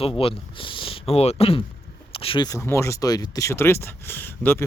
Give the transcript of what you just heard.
Свободно. Вот. Шифенг може стоїть від 1300 до